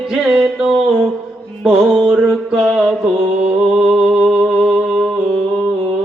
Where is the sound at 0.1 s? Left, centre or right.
Centre.